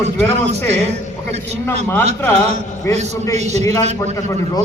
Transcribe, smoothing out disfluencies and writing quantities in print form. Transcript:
జ్వరం వస్తే ఒక చిన్న మాత్ర వేసుకుంటే ఈ శరీరానికి పట్టినటువంటి రోగం.